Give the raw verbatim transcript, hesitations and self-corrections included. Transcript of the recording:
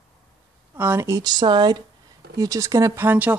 On each side, you're just gonna punch a